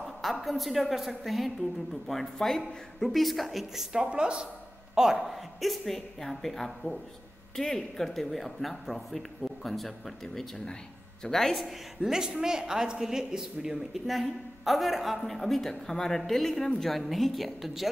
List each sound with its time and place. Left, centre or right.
0.0 s a woman's voice: centre
4.0 s speech: centre
4.9 s a woman's voice: centre
12.0 s a woman's voice: centre